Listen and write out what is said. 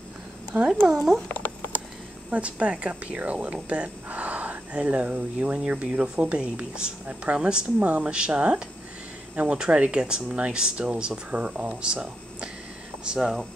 Hi, Mama. Let's back up here a little bit. Hello, you and your beautiful babies. I promised a mama shot, and we'll try to get some nice stills of her also. So,